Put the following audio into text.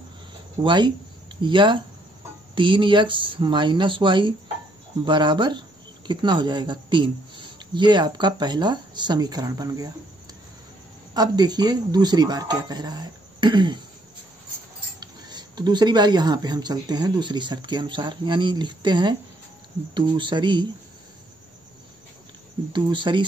y या 3x minus Y बराबर कितना हो जाएगा 3। ये आपका पहला समीकरण बन गया। अब देखिए दूसरी बार क्या कह रहा है। तो दूसरी बार यहाँ पे हम चलते हैं दूसरी शर्त के अनुसार, यानी लिखते हैं दूसरी।